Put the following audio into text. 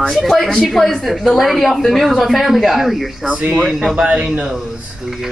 She plays the lady off the news on Family Guy. See, nobody knows who you're.